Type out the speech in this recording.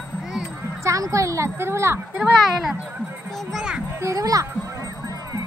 சாமி கோயில்ல திருவிழா. திருவிழா. திருவிழா.